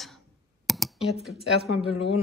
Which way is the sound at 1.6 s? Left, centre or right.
Left.